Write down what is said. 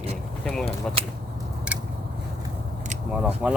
เองแต่มื้อนั้นบ่ติด หมอหลอกหมอ